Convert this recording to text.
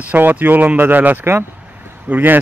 Shovot yo'lida joylashgan. Urganch.